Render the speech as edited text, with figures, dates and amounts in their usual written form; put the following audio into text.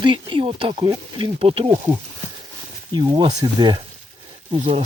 І отак він потроху і у вас іде. Ну, зараз.